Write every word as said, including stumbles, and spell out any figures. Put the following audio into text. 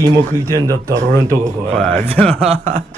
芋食いてんだったら俺んとこ来い。みたいな。